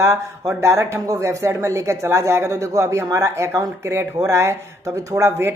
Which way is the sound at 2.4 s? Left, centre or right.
Right.